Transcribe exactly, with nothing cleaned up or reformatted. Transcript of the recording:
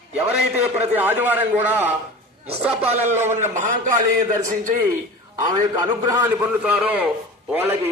ఎవరైతే ప్రతి ఆదివారం కూడా ఇస్సాపాలెంలో ఉన్న మహాకాళిని దర్శించి ఆమె యొక్క అనుగ్రహాన్ని పొందుతారో వాళ్ళకి.